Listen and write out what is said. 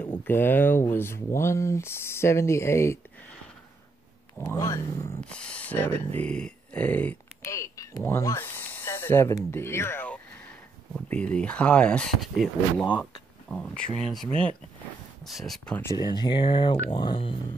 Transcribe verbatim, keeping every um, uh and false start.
It will go was one seventy-eight, one seventy-eight, one seventy would be the highest it will lock on transmit. Let's just punch it in here. One.